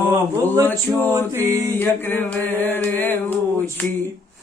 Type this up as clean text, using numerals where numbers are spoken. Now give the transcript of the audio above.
Було чути, як реве ревучий.